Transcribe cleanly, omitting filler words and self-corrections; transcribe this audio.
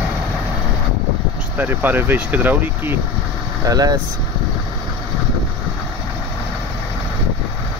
Cztery pary wyjść hydrauliki, LS.